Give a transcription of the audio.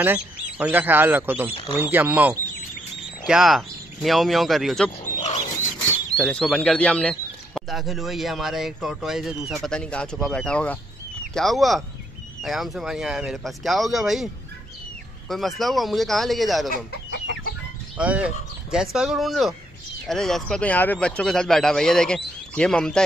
है और इनका ख्याल रखो, तुम इनकी अम्मा हो। क्या मियाऊँ मियाऊँ कर रही हो? चुप। चलो इसको बंद कर दिया हमने। दाखिल हुए। ये हमारा एक टॉर्टोइज है, दूसरा पता नहीं कहाँ छुपा बैठा होगा। क्या हुआ? आयाम से मानी आया मेरे पास। क्या हो गया भाई, कोई मसला हुआ? मुझे कहाँ लेके जा रहे हो तुम? अरे जैस्पर को ढूंढ रहे हो? अरे जैस्पर तो यहाँ पे बच्चों के साथ बैठा हुआ है। ये देखें, ये ममता।